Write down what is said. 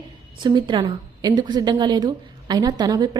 సుమిత్రనా? ఎందుకు సిద్ధంగా లేదు? అయినా తన అభిప్రాయం.